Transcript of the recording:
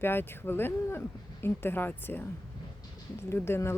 5 хвилин інтеграція. Людина.